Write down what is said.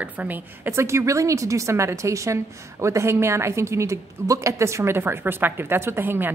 For me. It's like you really need to do some meditation with the Hangman. I think you need to look at this from a different perspective. That's what the Hangman